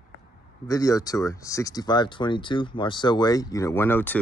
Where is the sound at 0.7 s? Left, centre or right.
Centre.